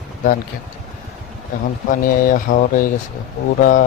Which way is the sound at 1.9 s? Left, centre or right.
Left.